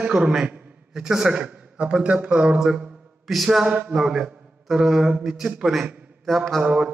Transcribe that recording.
करू नये याच्यासाठी आपण त्या फळावर जर पिशव्या लावल्या तर निश्चितपणे त्या फळावर.